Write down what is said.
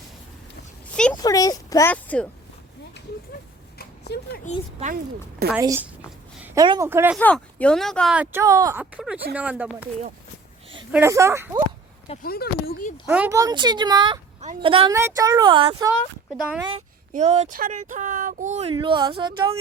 Simple is best. Simple is 방구. 아이씨. 여러분, 그래서 연우가 저 앞으로 지나간단 말이에요. 그래서 어? 야, 방금 여기 응, 뻥치지 마. 아니. 그 다음에 절로 와서 그 다음에 요 차를 타고 일로 와서 저기.